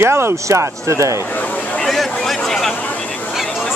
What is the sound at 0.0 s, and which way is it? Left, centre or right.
Speech, right.